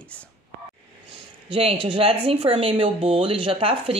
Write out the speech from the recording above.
Gente, eu já desenformei meu bolo, ele já tá frio.